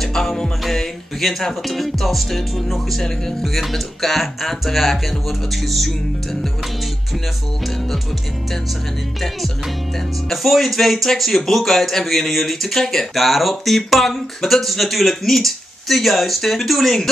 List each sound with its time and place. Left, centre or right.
0.0 s music: centre
5.5 s speech: centre
10.3 s speech: centre